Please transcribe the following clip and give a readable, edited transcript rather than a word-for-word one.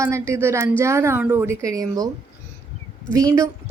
വന്നിട്ട് ഇതൊരു 5-6 റൗണ്ട് ഓടിക്കഴിയുമ്പോൾ വീണ്ടും.